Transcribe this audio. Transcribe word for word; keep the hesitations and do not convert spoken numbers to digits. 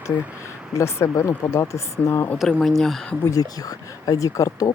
Для себе, ну, податись на отримання будь-яких I D-карток.